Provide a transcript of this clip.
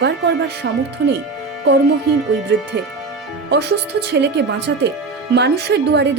করবার সামর্থ্য নেই কর্মহীন ওই বৃদ্ধের। অসুস্থ ছেলেকে বাঁচাতে মানুষের দুয়ারে।